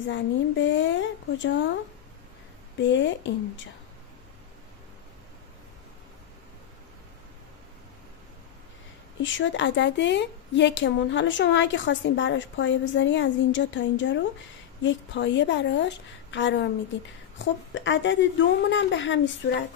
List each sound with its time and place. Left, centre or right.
0.1 s a woman's voice: left
2.8 s a woman's voice: left
9.2 s a woman's voice: left